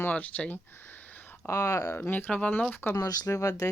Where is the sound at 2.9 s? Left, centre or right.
Left.